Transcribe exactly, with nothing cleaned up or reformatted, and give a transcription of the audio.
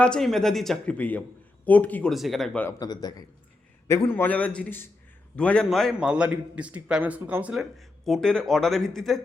আছে, এই মেধা দিয়ে চাকরি পেয়ে যাবো। কোর্ট কী করেছে এখানে একবার আপনাদের দেখাই। দেখুন, মজাদার জিনিস, দু হাজার নয় মালদা district primary school কাউন্সিলের কোর্টের অর্ডারের ভিত্তিতে।